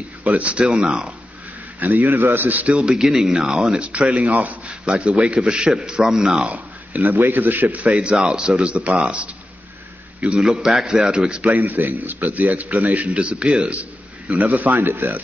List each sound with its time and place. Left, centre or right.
0.2 s speech: right
1.8 s speech: right
2.8 s a man's voice: centre
3.8 s a man's voice: right
6.5 s a man's voice: right
7.7 s a man's voice: right
11.4 s speech: right